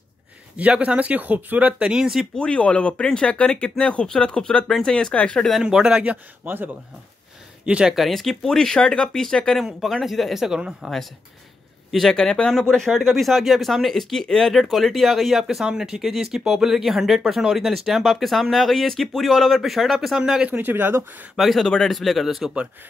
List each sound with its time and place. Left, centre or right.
0.6 s speech: right
2.3 s speech: centre
5.6 s speech: centre
6.4 s speech: right
7.6 s speech: centre
7.9 s speech: centre
9.8 s speech: centre
11.9 s speech: centre
20.2 s speech: centre
20.4 s speech: right
21.4 s speech: centre